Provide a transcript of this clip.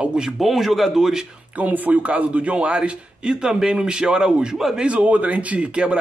Alguns bons jogadores, como foi o caso do Jhon Arias e também no Michel Araújo. Uma vez ou outra a gente quebra.